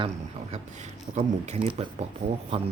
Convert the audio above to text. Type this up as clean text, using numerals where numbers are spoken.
ของเขาครับ แล้วก็หมุนแค่นี้เปิดปลอกเพราะว่าความ